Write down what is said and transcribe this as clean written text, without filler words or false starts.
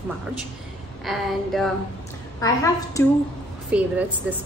March, and I have two favorites this